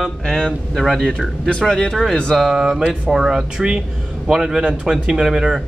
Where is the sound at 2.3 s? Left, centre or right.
Centre.